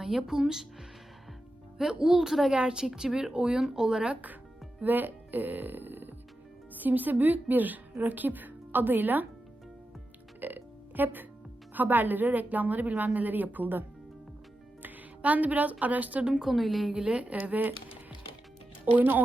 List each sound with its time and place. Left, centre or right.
0.2 s speech: centre
1.8 s speech: centre
4.1 s a woman's voice: right
10.4 s music: right
11.7 s a woman's voice: right
15.2 s a woman's voice: right
16.4 s a woman's voice: centre
16.9 s speech: right
17.4 s a woman's voice: right
18.9 s a woman's voice: right